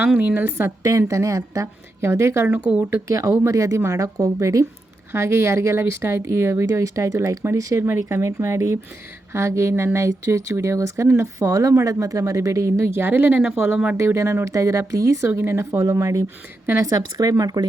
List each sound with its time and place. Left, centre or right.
0.2 s a woman's voice: right
0.5 s speech: right
0.9 s speech: right
1.6 s speech: right
3.1 s a woman's voice: right
5.1 s a woman's voice: right
7.9 s a woman's voice: right
13.0 s speech: right
13.9 s a woman's voice: right
15.3 s speech: right
15.8 s speech: right
16.7 s speech: right